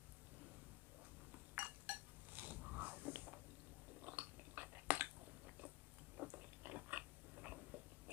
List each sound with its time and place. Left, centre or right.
1.3 s dishes: right
4.0 s chewing: right
6.2 s biting: right